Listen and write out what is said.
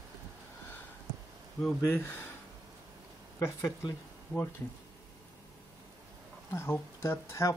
will be perfectly working. I hope that helped.